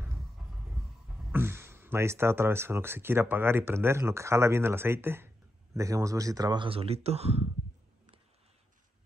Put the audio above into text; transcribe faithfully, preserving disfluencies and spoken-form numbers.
Ahí está otra vez, en lo que se quiere apagar y prender, en lo que jala bien el aceite. Dejemos ver si trabaja solito.